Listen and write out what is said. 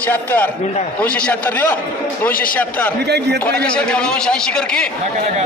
76, 276 देऊ, 276. थोडा कशा ठेवला? 280 कर की.